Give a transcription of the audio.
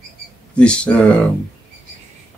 This.